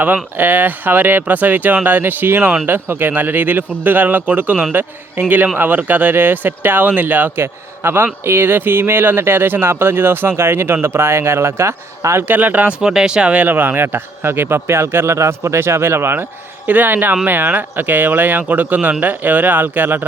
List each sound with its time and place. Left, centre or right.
0.0 s speech: right
12.3 s speech: right
12.8 s speech: centre
13.5 s speech: right
16.6 s speech: right